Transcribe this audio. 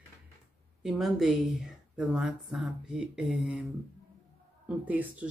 E mandei pelo WhatsApp um texto.